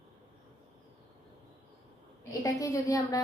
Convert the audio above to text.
এটাকে যদি আমরা